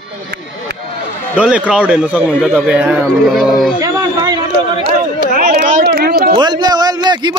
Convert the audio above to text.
डल्लै क्राउड हेर्नु सक्नुहुन्छ तपाईँ यहाँ। Well play, well play.